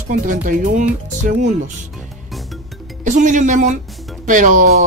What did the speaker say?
Con 31 segundos. Es un medium demon, pero